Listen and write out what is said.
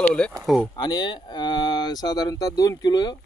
चालवलंय. हो. आणि साधारणतः 2 किलो.